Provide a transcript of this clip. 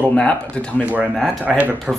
Little map to tell me where I'm at. I have a